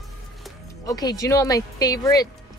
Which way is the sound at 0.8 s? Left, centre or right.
Centre.